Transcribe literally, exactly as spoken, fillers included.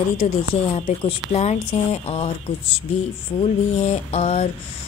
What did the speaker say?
तो देखिए यहाँ पे कुछ प्लांट्स हैं और कुछ भी फूल भी हैं और।